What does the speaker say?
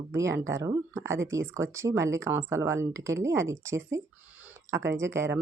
రుబ్బి అంటారు. అది తీసుకొచ్చి మళ్ళీ కంసాల వాళ్ళ ఇంటికి వెళ్ళి అది ఇచ్చేసి అక్కడి నుంచి గైరమ్మ.